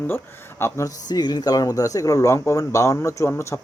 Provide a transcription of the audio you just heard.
সুন্দর আপনার sea green কালারের মধ্যে আছে। এগুলো লং পাবেন 52, 54, 56।